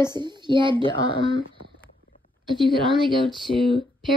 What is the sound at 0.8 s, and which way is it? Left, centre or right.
Speech, centre.